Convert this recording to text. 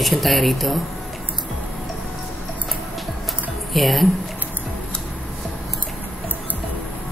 Tayo rito. Yan.